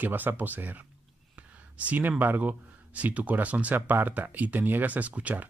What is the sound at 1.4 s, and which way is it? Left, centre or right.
Whispering, right.